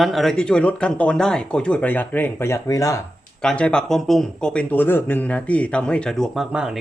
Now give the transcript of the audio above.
นั้นอะไรที่ช่วยลดขั้นตอนได้ก็ช่วยประหยัดแรงประหยัดเวลา การใช้ผักพร้อมปรุงก็เป็นตัวเลือกหนึ่งนะที่ทำให้สะดวกมากๆใน